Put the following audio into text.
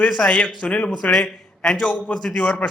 सहाय्यक सुनील मुसळे यांच्या उपस्थितीवर.